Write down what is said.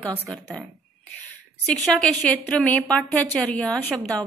विकास करता है। शिक्षा के क्षेत्र में पाठ्यचर्या, शब्दावली।